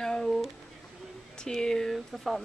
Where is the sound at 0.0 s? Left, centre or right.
Centre.